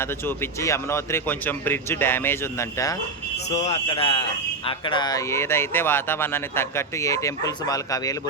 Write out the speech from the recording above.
అది చూపించి యమునోత్రి కొంచెం బ్రిడ్జ్ డ్యామేజ్ ఉందంట. సో అక్కడ ఏదైతే వాతావరణానికి తగ్గట్టు ఏ టెంపుల్స్ వాళ్ళకి అవైలబుల్.